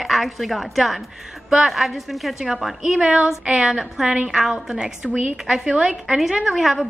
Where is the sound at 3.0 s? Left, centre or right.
Centre.